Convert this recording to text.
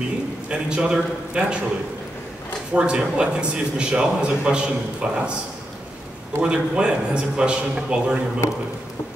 Me and each other naturally. For example, I can see if Michelle has a question in class, or whether Gwen has a question while learning remotely.